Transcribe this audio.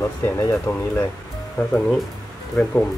ลดเสียงได้จากตรงนี้เลย แล้วส่วนนี้จะเป็นปุ่ม